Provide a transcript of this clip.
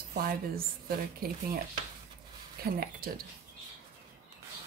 Fibers that are keeping it connected.